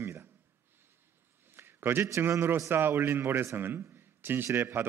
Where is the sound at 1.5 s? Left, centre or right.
Right.